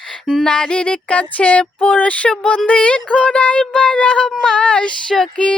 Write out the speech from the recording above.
নারীর কাছে পুরুষ বন্দি ঘোরাই 12 মাস সখী।